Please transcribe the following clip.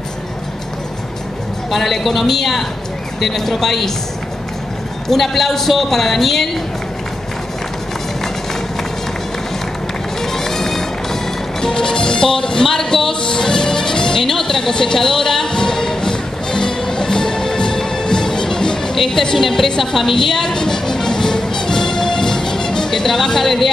Para la economía de nuestro país. Un aplauso para Daniel. Por Marcos, en otra cosechadora. Esta es una empresa familiar que trabaja desde